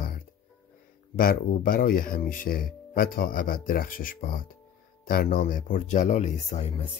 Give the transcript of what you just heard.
بر او برای همیشه و تا ابد درخشش باد. در نام پرجلال عیسی مسیح.